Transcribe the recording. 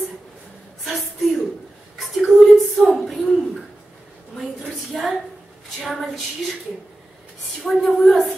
Застыл, к стеклу лицом приник. Мои друзья, вчера мальчишки, сегодня выросли.